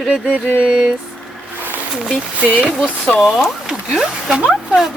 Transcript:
Ederiz. Bitti. Bu son bugün, tamam mı?